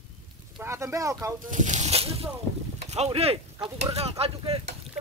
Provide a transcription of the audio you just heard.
Supaya ata mbeo kau tu. Kau deh, kau kurang kaju ke.